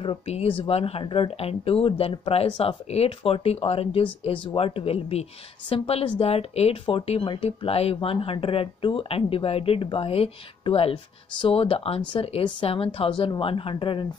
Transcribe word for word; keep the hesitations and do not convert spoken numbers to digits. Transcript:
Rupees one hundred and two, then price of eight forty oranges is what will be. Simple is that eight forty multiply one hundred two and divided by twelve. So the answer is seven thousand one hundred.